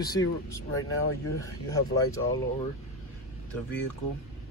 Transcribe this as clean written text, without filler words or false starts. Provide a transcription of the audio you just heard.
You see right now, you have lights all over the vehicle.